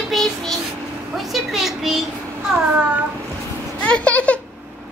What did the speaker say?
Baby. Where's the baby? Aw.